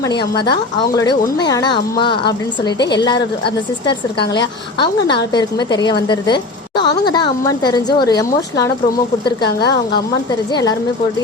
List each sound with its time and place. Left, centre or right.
0.1 s a woman's voice: centre
9.4 s a woman's voice: left
10.5 s a woman's voice: centre